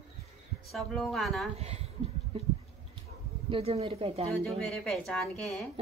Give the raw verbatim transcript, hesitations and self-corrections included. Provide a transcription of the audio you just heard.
सब लोग आना, जो जो मेरे पहचान जो जो मेरे पहचान के हैं।